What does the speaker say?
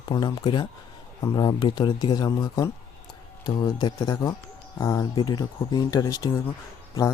প্রণাম কইরা আমরা ভিতরের দিকে যাবো এখন। তো দেখতে থাকো, আর ভিডিওটা খুবই ইন্টারেস্টিং হইব। প্লাস।